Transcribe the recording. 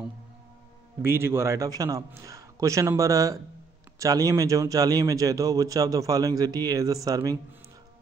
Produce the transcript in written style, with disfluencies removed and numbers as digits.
بي جيڪو right option آهي. Question number 40 ۾ چئون، 40 ۾ چئي ٿو which of the following city is serving.